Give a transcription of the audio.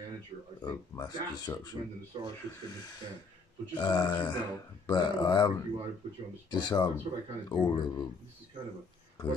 of mass destruction. But I haven't disarmed all of them, because